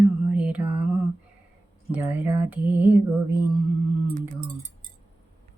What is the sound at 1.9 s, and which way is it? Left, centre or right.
Speech, centre.